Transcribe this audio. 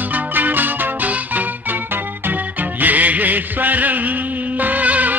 ஏழே ஸ்வரம்.